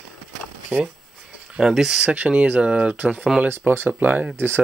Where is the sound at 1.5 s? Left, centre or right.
Centre.